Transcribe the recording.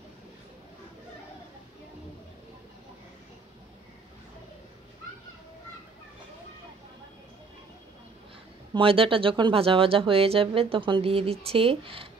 ময়দাটা যখন ভাজা ভাজা হয়ে যাবে তখন দিয়ে দিচ্ছি।